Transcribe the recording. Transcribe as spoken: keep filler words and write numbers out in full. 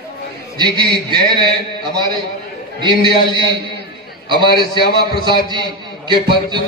जी की देन है, हमारे दीनदयाल जी, हमारे श्यामा प्रसाद जी के परिजन।